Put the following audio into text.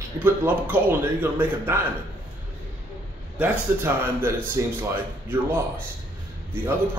You put a lump of coal in there, you're going to make a diamond. That's the time that it seems like you're lost. The other